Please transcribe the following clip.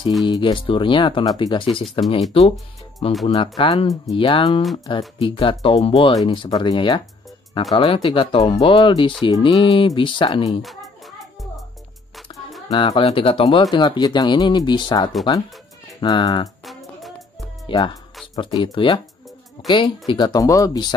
Gesturnya atau navigasi sistemnya itu menggunakan yang tiga tombol ini sepertinya ya. Nah, kalau yang tiga tombol di sini bisa nih. Nah, kalau yang tiga tombol tinggal pijit yang ini bisa tuh kan. Nah, ya seperti itu ya. Oke, tiga tombol bisa.